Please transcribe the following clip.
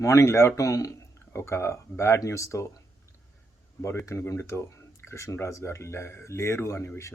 Morning లేవటం ఒక bad న్యూస్తో, బరువెక్కిన గుండెతో Krishnaraju గారు లేరు అనే విషయం.